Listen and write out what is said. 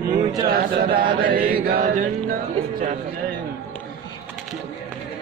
ऊंचा सदा रहेगा झंडा। जय हिंद।